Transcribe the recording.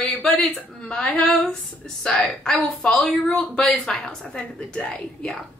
But it's my house, so I will follow your rules, but it's my house at the end of the day, yeah.